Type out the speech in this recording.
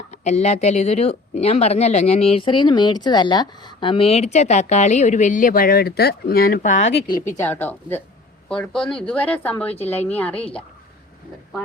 എല്ലാത്തേലും ഇതൊരു, ഞാൻ പറഞ്ഞല്ലോ, ഞാൻ നേഴ്സറിയിൽ നിന്ന് മേടിച്ചതല്ല, മേടിച്ച തക്കാളി ഒരു വലിയ പഴമെടുത്ത് ഞാൻ പാകി കിളിപ്പിച്ചാ കേട്ടോ. ഇത് കുഴപ്പമൊന്നും ഇതുവരെ സംഭവിച്ചില്ല, ഇനി അറിയില്ല.